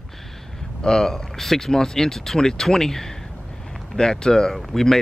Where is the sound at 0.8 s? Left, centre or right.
Centre.